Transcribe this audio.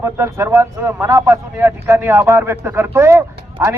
बद्दल सर्वांचं मनापासून या ठिकाणी आभार व्यक्त करतो आणि.